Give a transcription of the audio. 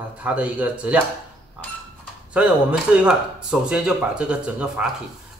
它的一个质量啊。所以我们这一块首先就把这个整个阀体。